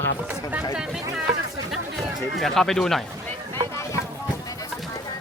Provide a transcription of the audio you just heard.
ครับ ตามใจไหมคะกับสูตรดั้งเดิม เดี๋ยวเข้าไปดูหน่อย